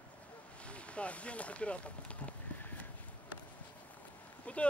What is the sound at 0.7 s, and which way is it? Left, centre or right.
Speech, left.